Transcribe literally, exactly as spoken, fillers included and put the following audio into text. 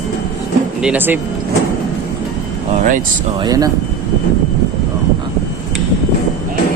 Hindi na save. Alright, oh, ayan na. Oh, ha?